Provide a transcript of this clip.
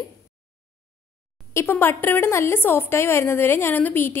ഇപ്പം ബട്ടർ ഇവിടെ നല്ല സോഫ്റ്റായി വരുന്നത് വരെ ഞാനൊന്ന് ബീറ്റ്